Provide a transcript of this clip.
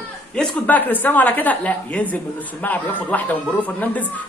يسكت بقى كريستيانو على كده؟ لا، ينزل من نص الملعب ياخد واحدة من برونو فرنانديز.